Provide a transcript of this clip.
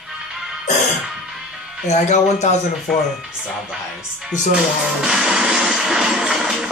Yeah, I got 1,004. Still have the highest. You still have the highest.